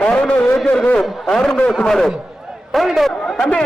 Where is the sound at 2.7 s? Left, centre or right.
Centre.